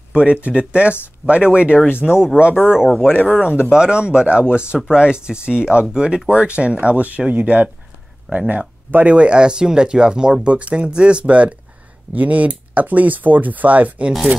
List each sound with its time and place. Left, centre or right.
0.1 s speech: right
2.0 s speech: centre
2.5 s speech: left
3.7 s speech: centre